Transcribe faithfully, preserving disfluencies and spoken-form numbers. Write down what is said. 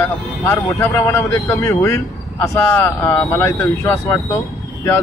फार मोठ्या प्रमाणामध्ये कमी होईल असा मला इथं विश्वास वाटतो. त्या.